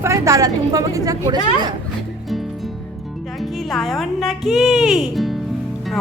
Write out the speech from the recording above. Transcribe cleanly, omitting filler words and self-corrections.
দাঁড়া, টুম্পা আমাকে যা করেছে না। এটা কি লায়ন নাকি?